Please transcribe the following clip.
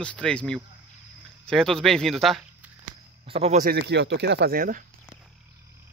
3000. Sejam todos bem-vindos, tá? Vou mostrar pra vocês aqui, ó. Tô aqui na fazenda.